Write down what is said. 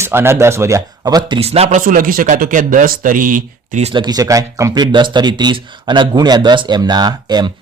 અને 10 વધ્યા. હવે 30ના આપણે શું લખી શકાય? તો કે 10 તરી 30 લખી શકાય. કમ્પ્લીટ 10 તરી 30 અને ગુણ્યા 10 એમના એમ.